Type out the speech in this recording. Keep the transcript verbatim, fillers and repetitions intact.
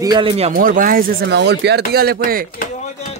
Dígale, mi amor, bájese, se me va a golpear, dígale, pues.